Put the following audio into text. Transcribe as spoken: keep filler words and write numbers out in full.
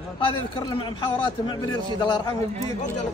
هذا يذكر له مع محاوراته مع بني رشيد الله يرحمه.